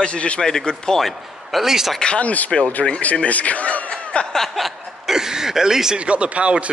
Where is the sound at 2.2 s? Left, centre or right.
Left.